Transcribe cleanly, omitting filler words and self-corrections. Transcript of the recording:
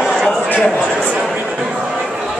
Of 10.